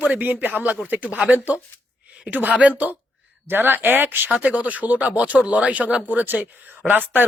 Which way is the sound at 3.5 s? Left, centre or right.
Right.